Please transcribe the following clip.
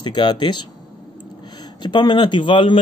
Της και πάμε να τη βάλουμε.